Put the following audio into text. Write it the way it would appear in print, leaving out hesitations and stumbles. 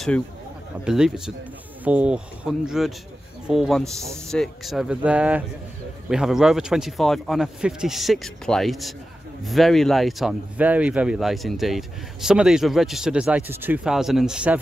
To, I believe it's a 400, 416 over there. We have a Rover 25 on a 56 plate, very late on, very, very late indeed. Some of these were registered as late as 2007.